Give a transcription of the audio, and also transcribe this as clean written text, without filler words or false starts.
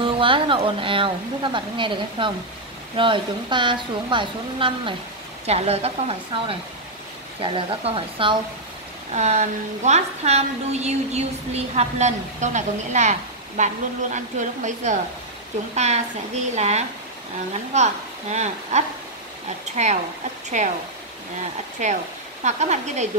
Mưa quá nó ồn ào, không biết các bạn có nghe được hay không. Rồi chúng ta xuống bài số 5 này, trả lời các câu hỏi sau này. Trả lời các câu hỏi sau. What time do you usually have lunch? Câu này có nghĩa là bạn luôn luôn ăn trưa lúc mấy giờ? Chúng ta sẽ ghi là ngắn gọn at 12, at 12, at 12. Hoặc các bạn ghi đầy đủ.